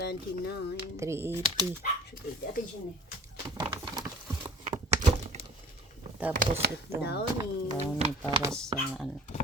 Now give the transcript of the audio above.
29. 380. Ate Jenny. Tapos ito. Downy. Downy para sa ano.